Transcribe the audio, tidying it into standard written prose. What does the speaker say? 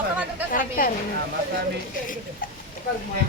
கரெக்டா இருக்கும். ஆமா சாமி.